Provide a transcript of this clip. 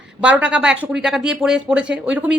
12 টাকা বা 120 টাকা দিয়ে পড়েছে, ওইরকমই।